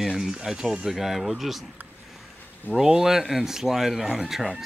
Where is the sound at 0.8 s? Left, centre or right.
Centre.